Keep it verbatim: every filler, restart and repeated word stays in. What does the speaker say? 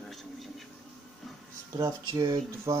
Sprawdźcie dwa.